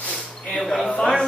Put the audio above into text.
And when he finally